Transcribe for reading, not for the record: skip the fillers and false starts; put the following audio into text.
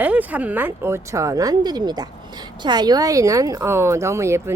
35,000원 드립니다. 자, 이 아이는 너무 예쁜.